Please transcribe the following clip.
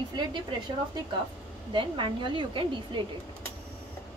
Deflate the pressure of the cuff, then manually you can deflate it.